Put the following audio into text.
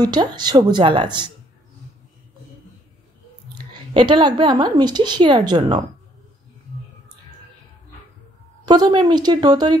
2টা সবুজ এলাচ। এটা লাগবে আমার মিষ্টি শিরার জন্য। প্রথমে মিষ্টির ডো তৈরি।